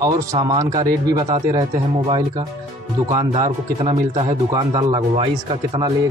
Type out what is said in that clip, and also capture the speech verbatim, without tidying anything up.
और सामान का रेट भी बताते रहते हैं मोबाइल का, दुकानदार को कितना मिलता है, दुकानदार लगवाई इसका कितना ले।